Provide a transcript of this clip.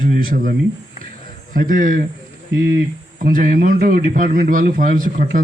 చేసేదాన్ని. అయితే ఈ కొంచెం అమౌంట్ డిపార్ట్మెంట్ వాళ్ళు ఫారెస్ట్ కట్టాల్సి.